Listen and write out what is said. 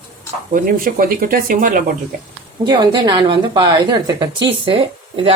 ஒரு நிமிஷம் கொதிக்கிட்டு சிம்மரில் போட்டிருக்கேன். இங்கே வந்து நான் வந்து இது எடுத்திருக்கேன் சீஸு. இது.